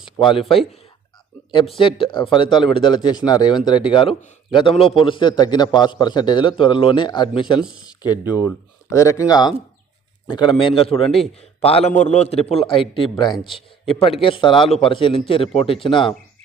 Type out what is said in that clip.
Qualify. EAPCET ఫలితాలు విడుదల చేసిన రేవంత్ రెడ్డి గారు. గతంలో పోలిస్తే తగ్గిన పాస్ పర్సంటేజ్లు, త్వరలోనే అడ్మిషన్ షెడ్యూల్. అదే రకంగా ఇక్కడ మెయిన్గా చూడండి, పాలమూరులో IIIT branch, ఇప్పటికే స్థలాలు పరిశీలించి రిపోర్ట్ ఇచ్చిన.